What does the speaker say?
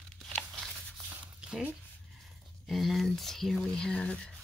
Okay, and here we have